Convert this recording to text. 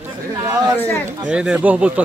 הנה בוחבוט.